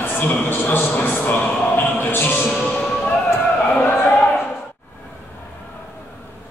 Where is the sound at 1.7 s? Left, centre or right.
Left.